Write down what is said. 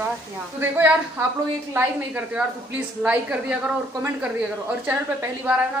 यहाँ। तो देखो यार, आप लोग एक लाइक नहीं करते यार, तो प्लीज़ लाइक कर दिया करो और कमेंट कर दिया करो। और चैनल पे पहली बार आए ना।